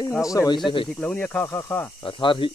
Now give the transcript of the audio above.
Kha u rem ila ti dik lo nia kha kha kha. A thar hi.